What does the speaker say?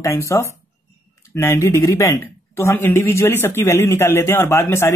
Times of 90 degree bend. तो हम individually सबकी वैल्यू निकाल लेते हैं और बाद में सारी।